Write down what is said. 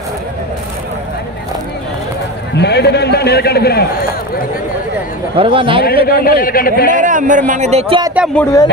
మరి మనకి తెచ్చేస్తే 3000.